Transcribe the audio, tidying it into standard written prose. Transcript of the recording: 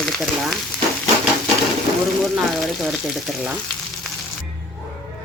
எடுத்துடலாம். மொறு மொறுன்னு ஆகிற வரைக்கும் வறுத்து எடுத்துடலாம்.